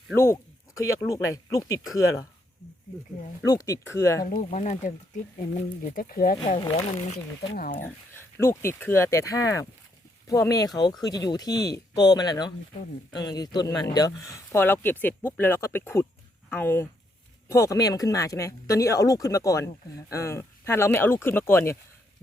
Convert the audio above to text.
ลูกเขาเรียกลูกอะไร ลูกติดเครือเหรอ เครือ ลูกติดเครือ ถ้าลูกมันน่าจะติดเนี่ยมันอยู่แตะเครือถ้าหัวมันจะอยู่แตะเงา ลูกติดเครือ แต่ถ้าพ่อแม่เขาคือจะอยู่ที่กอมันแหละเนาะ ต้น เอออยู่ต้นมันเดี๋ยว พอเราเก็บเสร็จปุ๊บแล้วเราก็ไปขุดเอาพ่อกับแม่มันขึ้นมาใช่ไหมตอนนี้เราเอาลูกขึ้นมาก่อน ลูกขึ้นมา เออถ้าเราไม่เอาลูกขึ้นมาก่อนเนี่ย